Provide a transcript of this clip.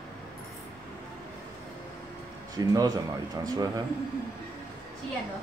She knows or not? You transfer her? She know.